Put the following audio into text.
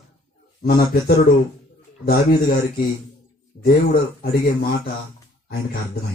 మన పితరుడు దావీదు గారికి దేవుడు అడిగే మాట ఆయనకు అర్థమైంది.